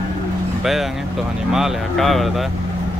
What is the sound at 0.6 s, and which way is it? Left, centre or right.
Speech, centre.